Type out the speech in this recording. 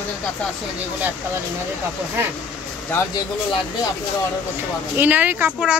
আমাদের কাছে আছে যেগুলো এক কালার ইনারের কাপড়, হ্যাঁ, যার যেগুলো লাগবে আপনারা অর্ডার করতে পারবেন। ইনারের কাপড়।